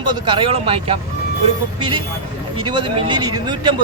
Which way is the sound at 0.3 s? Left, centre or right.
Centre.